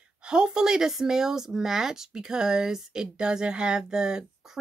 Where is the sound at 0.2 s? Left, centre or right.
Centre.